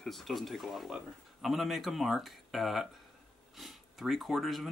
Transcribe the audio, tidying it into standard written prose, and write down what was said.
Because it doesn't take a lot of leather. I'm going to make a mark at 3/4 of an